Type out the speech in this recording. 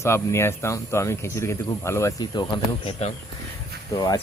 সব নিয়ে আসতাম। তো আমি খিচুড়ি খেতে খুব ভালোবাসি, তো ওখান থেকেও খেতাম। তো আজ।